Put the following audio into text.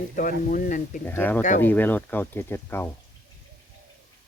ตอนหมุนนั่นเป็น ไปหาลอตเตอรี่ไว้รถ9779